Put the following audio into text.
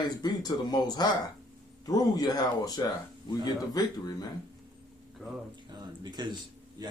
Thanks be to the Most High. Through Yahawashi, we get the victory, man. God. Because.